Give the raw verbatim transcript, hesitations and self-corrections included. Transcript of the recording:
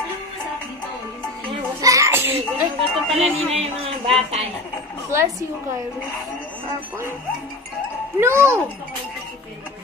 Ayan, gusto, gusto, gusto pala nila yung mga bata eh. Bless you, Kylie. Purple. Blue.